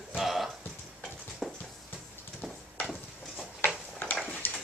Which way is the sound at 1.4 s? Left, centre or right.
Centre.